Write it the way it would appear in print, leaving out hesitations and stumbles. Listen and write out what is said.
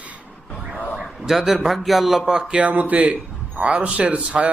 যাদের ভাগ্যে আল্লাহ পাক কিয়ামতে আরশের ছায়া।